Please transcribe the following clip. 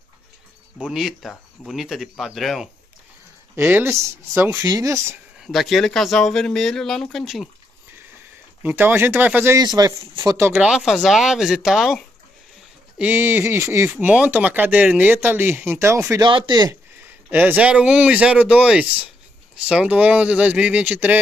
Bonita, bonita de padrão. Eles são filhos daquele casal vermelho lá no cantinho. Então a gente vai fazer isso, vai fotografar as aves e tal, e monta uma caderneta ali. Então, filhote 01 e 02 são do ano de 2023.